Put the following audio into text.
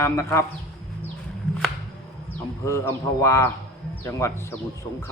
ามนะครับ อำเภออัมพวา จังหวัดสมุทรสงคราม